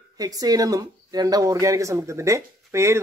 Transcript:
Hexyne എന്നും രണ്ടാം organic സംയുക്തത്തിന്റെ പേര്.